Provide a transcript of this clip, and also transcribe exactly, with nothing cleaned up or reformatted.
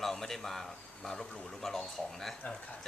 เราไม่ได้มามาลบหลู่หรือมาลองของนะ อ่า